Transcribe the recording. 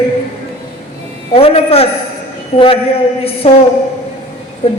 All of us who are here, we saw the